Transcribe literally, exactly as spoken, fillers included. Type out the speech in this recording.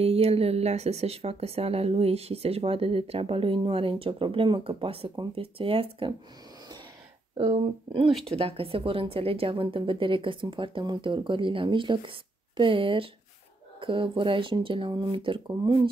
El îl lasă să-și facă sala lui și să-și vadă de treaba lui, nu are nicio problemă, că poate să conviețuiască. Nu știu dacă se vor înțelege, având în vedere că sunt foarte multe orgolii la mijloc. Sper că vor ajunge la un numitor comun.